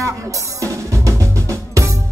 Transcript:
Happen.